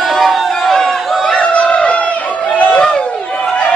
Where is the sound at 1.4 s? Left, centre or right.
Left.